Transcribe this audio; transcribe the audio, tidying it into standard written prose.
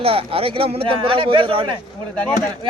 அரை கிலோ 350 ரூபா போகுது இறால். உங்களுக்கு தனியாக.